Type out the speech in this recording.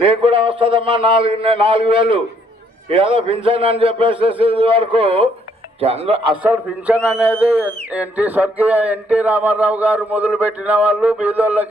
నీకు కూడా వస్తుందమ్మా 4,000. ఏదో పింఛన్ అని చెప్పేసి వరకు అసలు పింఛన్ అనేది స్వర్గీయ ఎన్టీ రామారావు గారు మొదలుపెట్టిన వాళ్ళు బీదోళ్ళకి.